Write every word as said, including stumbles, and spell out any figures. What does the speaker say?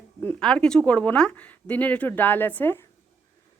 আর কিছু করব না, দিনের একটু ডাল আছে।